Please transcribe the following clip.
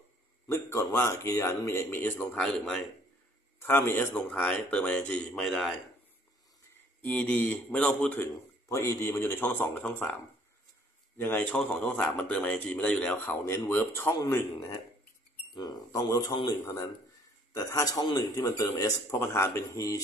นึกก่อนว่ากริยานั้นมี s ลงท้ายหรือไม่ ถ้ามี s ลงท้ายเติม ing ไม่ได้ ed ไม่ต้องพูดถึง เพราะ ed มันอยู่ในช่อง 2 กับช่อง 3 ยังไงช่อง 2 ช่อง 3 มันเติม ing ไม่ได้อยู่แล้ว เขาเน้น verb ช่อง 1 นะฮะต้อง verb ช่อง 1 เท่านั้น แต่ถ้าช่อง 1 ที่มันเติม s เพราะประธานเป็น he.